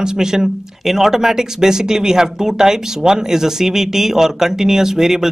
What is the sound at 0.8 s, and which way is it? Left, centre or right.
Speech, centre.